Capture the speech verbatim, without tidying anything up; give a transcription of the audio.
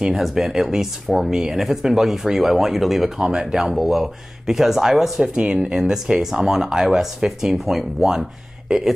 Has been, at least for me. And if it's been buggy for you, I want you to leave a comment down below, because i O S fifteen, in this case, I'm on i O S fifteen point one. It's